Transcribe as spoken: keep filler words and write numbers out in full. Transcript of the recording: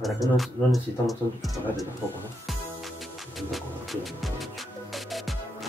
Para que no, no necesitamos tanto chocolate tampoco, ¿no? Tanta cobertura, mejor dicho.